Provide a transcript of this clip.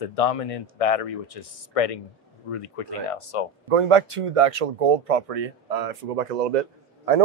The dominant battery, which is spreading really quickly now. So going back to the actual gold property, if we go back a little bit, I know.